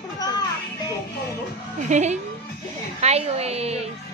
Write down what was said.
Highway.